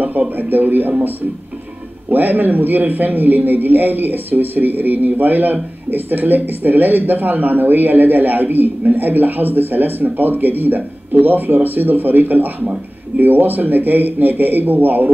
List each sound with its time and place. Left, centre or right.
0.4 s a man's voice: right
2.1 s a man's voice: right